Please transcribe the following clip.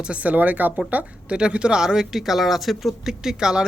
হচ্ছে সালোয়ারের কাপড়টা। তো এটার ভিতরে আরও একটি কালার আছে, প্রত্যেকটি কালার।